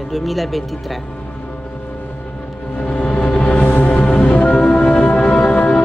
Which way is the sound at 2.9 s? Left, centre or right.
Left.